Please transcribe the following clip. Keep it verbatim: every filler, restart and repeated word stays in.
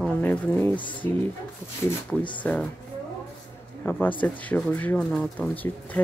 On est venu ici pour qu'il puisse avoir cette chirurgie. On a entendu.